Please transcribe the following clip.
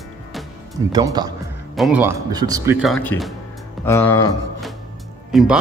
Então tá, vamos lá, deixa eu te explicar aqui. Embaixo